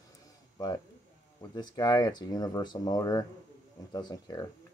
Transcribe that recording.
But with this guy, it's a universal motor. It doesn't care.